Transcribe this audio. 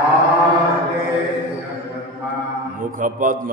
मुखपद्म।